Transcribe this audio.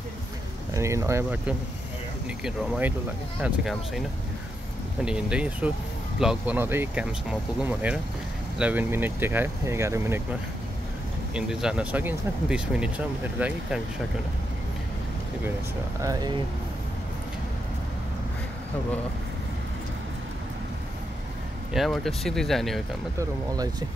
अनि नयाँ बाटो निकै रमाइलो लाग्यो। आज काम छैन, अनि हिँड्दै यसो भ्लग बनाउँदै कामसम्म पुगौँ भनेर 11 मिनट देखायो। 11 मिनटमा हिँड्दै जान सकिन्छ। 20 मिनट छ मेरो लागि काम स्टार्ट हुन। त्यही भएर यसो आएँ। अब यहाँबाट सिधै जाने हो काममा, तर मलाई चाहिँ।